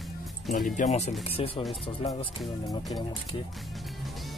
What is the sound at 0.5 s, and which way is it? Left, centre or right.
Speech, left.